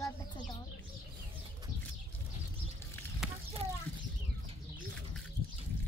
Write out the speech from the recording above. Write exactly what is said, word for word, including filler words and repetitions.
It's a dog.